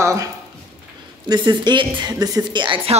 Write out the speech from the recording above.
This is it. This is it. I tell